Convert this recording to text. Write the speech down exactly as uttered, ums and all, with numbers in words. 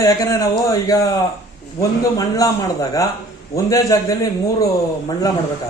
ಯಾಕಂದ್ರೆ ನಾವು ಈಗ ಒಂದು ಮಂಡಲ ಮಾಡಿದಾಗ ಒಂದೇ ಜಾಗದಲ್ಲಿ ಮೂರು ಮಂಡಲ ಮಾಡ್ಬೇಕಾಗುತ್ತೆ.